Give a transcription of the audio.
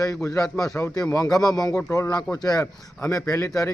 એ ગુજરાતમાં સૌથી મોંઘામાં મોંઘું ટોલ નાકું છે. અમે પહેલી તારીખ.